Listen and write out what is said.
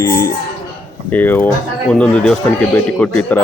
ಒಂದೊಂದು ದೇವಸ್ಥಾನಕ್ಕೆ ಭೇಟಿ ಕೊಟ್ಟು ಈ ಥರ.